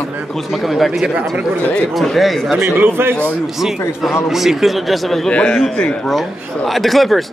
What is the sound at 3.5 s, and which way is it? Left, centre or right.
Speech, centre.